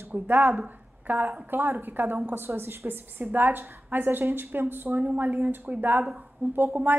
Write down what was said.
De cuidado, claro que cada um com as suas especificidades, mas a gente pensou em uma linha de cuidado um pouco mais.